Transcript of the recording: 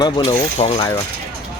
มาเบิ่งแล้ว โอ้ ของหลายว่ะ